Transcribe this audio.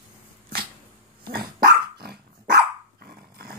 (no speech)